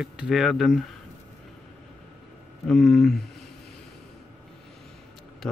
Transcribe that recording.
Werden.